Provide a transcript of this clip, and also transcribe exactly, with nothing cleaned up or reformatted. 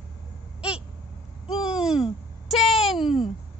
E, N, ten.